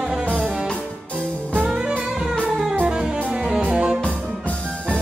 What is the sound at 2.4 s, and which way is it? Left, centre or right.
Music, centre.